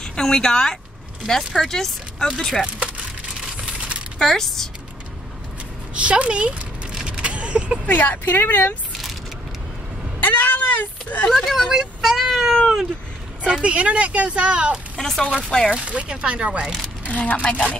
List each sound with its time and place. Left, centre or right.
0.0 s speech: centre
3.6 s coin: right
4.2 s speech: centre
5.9 s speech: right
7.1 s a sound: right
7.8 s speech: left
10.2 s speech: left
11.2 s speech: centre
11.7 s speech: centre
13.4 s speech: right
15.0 s speech: centre
15.7 s speech: right
17.1 s a woman's voice: left